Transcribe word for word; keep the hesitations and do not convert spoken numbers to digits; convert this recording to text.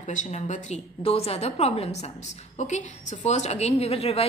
Question number three. Those are the problem sums. Okay, so first again we will revise.